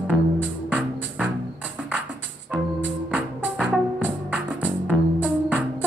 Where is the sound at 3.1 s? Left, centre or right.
Centre.